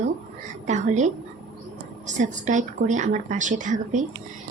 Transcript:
তাহলে সাবস্ক্রাইব করে আমার পাশে থাকবে।